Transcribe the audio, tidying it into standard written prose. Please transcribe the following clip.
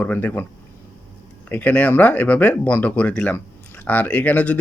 করবেন। দেখুন এখানে আমরা এভাবে বন্ধ করে দিলাম। আর এখানে যদি